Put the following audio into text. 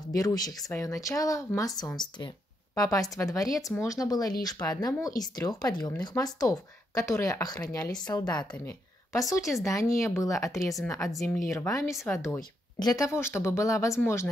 Берущих свое начало в масонстве. Попасть во дворец можно было лишь по одному из трех подъемных мостов, которые охранялись солдатами. По сути, здание было отрезано от земли рвами с водой. Для того, чтобы была возможна